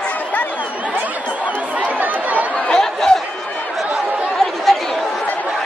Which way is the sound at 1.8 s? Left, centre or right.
Right.